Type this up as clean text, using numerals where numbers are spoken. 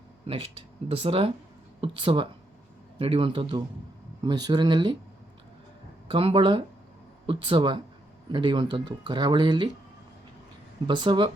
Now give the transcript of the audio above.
Next, Dasara ಉತ್ಸವ ನಡೆಯುವಂಥದ್ದು ಮೈಸೂರಿನಲ್ಲಿ. ಕಂಬಳ ಉತ್ಸವ ನಡೆಯುವಂಥದ್ದು ಕರಾವಳಿಯಲ್ಲಿ. ಬಸವ.